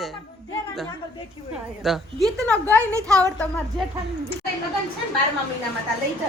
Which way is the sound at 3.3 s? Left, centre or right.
Centre.